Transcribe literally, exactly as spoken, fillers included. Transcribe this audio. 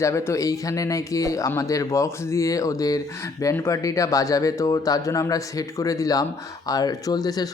যাবে। তো এইখানে নাকি আমাদের বক্স দিয়ে ওদের ব্যান্ড পার্টিটা বাজাবে, তো তার জন্য আমরা সেট করে দিলাম। আর চলতেছে।